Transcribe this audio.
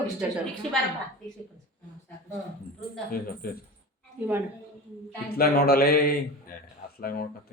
ದೀಕ್ಷಿ ಬಾರಪ್ಪ, ದೀಕ್ಷಿ. ಇತ್ಲಾಗ ನೋಡಲೇ, ಅತ್ಲಾಗ ನೋಡ್ಕತ್ತೀನಿ.